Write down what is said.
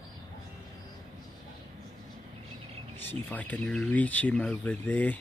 See if I can reach him over there.